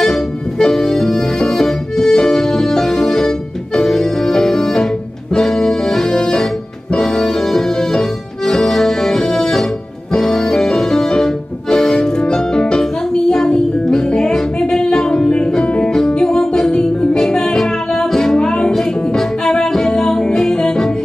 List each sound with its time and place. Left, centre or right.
0.0 s music: centre